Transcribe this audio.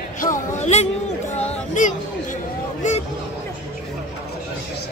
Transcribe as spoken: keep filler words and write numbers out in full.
هالاند هالاند هالاند.